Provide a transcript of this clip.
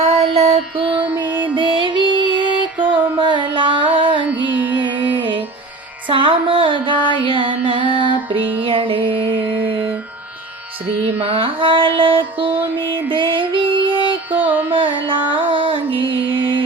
ಮಹಾಲಕುಮಿ ದೇವಿಯೇ ಕೋಮಲಾಂಗಿಯೇ ಸಾಮಗಾಯನ ಪ್ರಿಯಳೇ. Shri ಮಹಾಲಕುಮಿ ದೇವಿಯೇ ಕೋಮಲಾಂಗಿಯೇ.